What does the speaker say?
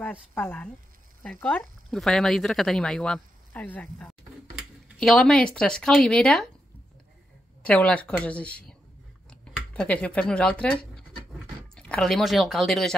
Vas pelant, d'acord? Ho farem a dintre, que tenim aigua. Exacte. I la maestra Escalivera treu les coses així. Perquè si ho fem nosaltres, ardemos en el caldero de.